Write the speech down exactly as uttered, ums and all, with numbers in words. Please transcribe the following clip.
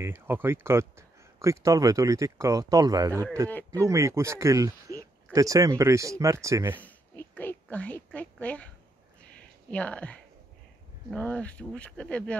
Aga ikka, et kõik talved olid ikka talved, et, et lumi kuskil detsembrist märtsini. Ikka, ikka, ikka, ikka jah. Ja no suuskade peal.